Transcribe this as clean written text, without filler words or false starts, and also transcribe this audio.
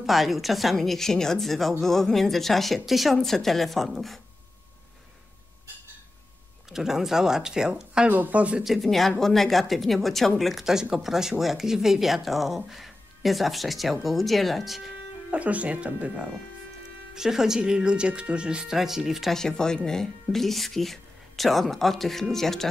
Palił, czasami nikt się nie odzywał. Było w międzyczasie tysiące telefonów, które on załatwiał, albo pozytywnie, albo negatywnie, bo ciągle ktoś go prosił o jakiś wywiad, nie zawsze chciał go udzielać. Różnie to bywało. Przychodzili ludzie, którzy stracili w czasie wojny bliskich, czy on o tych ludziach.